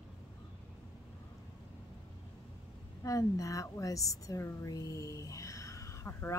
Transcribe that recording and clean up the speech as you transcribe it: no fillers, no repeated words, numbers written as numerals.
And that was 3. All right.